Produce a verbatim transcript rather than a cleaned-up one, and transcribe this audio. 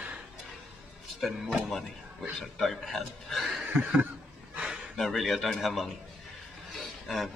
Spend more money, which I don't have. No, really, I don't have money. Um,